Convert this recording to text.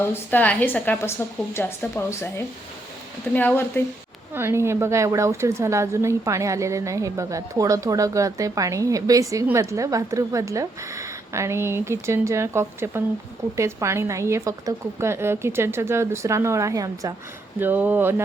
पाऊस तर आहे, सकाळपासून खूप जास्त पाऊस आहे. आता मी आवरते. आणि हे बघा, एवढा उशीर झाला, अजूनही पाणी आलेले नाही. हे बघा, थोडं थोडं गळतंय पाणी हे बेसिंगमधलं, बाथरूममधलं. आणि किचनच्या कॉकचे पण कुठेच पाणी नाही आहे. फक्त किचनचा जो दुसरा नळ आहे आमचा, जो.